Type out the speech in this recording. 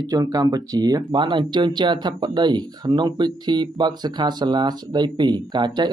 ជនកម្ពុជា បានអញ្ជើញជាអធិបតីក្នុងពិធីបើកសិក្ខាសាលាស្ដីពីការចែក